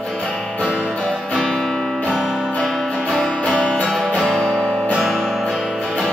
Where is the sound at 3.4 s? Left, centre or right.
Left.